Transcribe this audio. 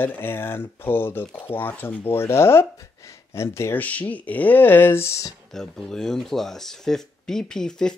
And pull the quantum board up, and there she is, the Bloom Plus BP